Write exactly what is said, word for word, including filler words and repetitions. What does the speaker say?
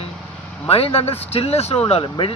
Mind అనేది స్టిల్నెస్లో ఉండాలి. మెడి.